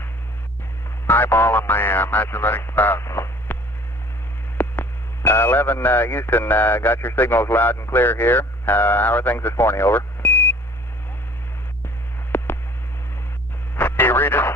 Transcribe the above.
Eyeball in the Magellanic Clouds. 11, Houston, got your signals loud and clear here. How are things this morning? Over. You read us?